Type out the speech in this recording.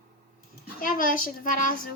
Ja wolę jeszcze dwa razy.